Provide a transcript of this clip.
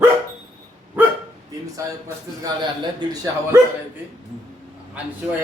तीन साहेब 35 गाड्या आणल्या, 150 हवालदार आहे ते आणि शिवाय.